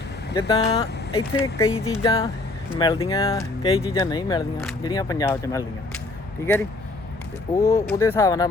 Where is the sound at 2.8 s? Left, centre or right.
Centre.